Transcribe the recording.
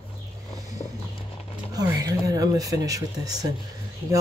All right, I'm gonna finish with this, and y'all.